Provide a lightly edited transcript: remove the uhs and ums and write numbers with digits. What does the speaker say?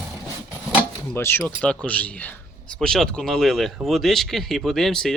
Бачок також є. Спочатку налили водички і подивимося,